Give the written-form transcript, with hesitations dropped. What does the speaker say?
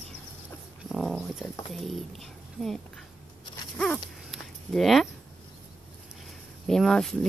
Å, så deilig. Ja. Du, vi må.